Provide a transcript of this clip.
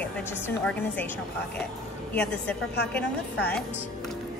But just an organizational pocket. You have the zipper pocket on the front.